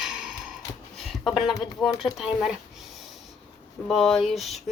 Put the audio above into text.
Dobra, nawet włączę timer, bo już.